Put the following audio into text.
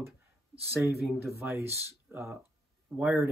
Saving device wired.